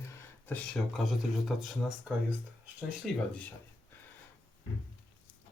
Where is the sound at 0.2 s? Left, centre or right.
Centre.